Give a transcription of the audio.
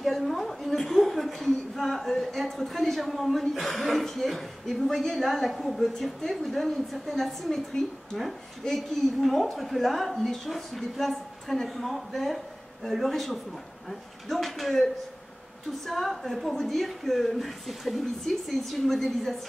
Également une courbe qui va être très légèrement modifiée. Et vous voyez là, la courbe tiretée vous donne une certaine asymétrie, hein, et qui vous montre que là, les choses se déplacent très nettement vers le réchauffement. Hein. Donc, tout ça pour vous dire que c'est très difficile, c'est issu de modélisation.